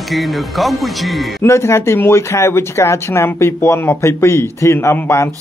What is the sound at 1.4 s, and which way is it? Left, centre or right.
Speech, left.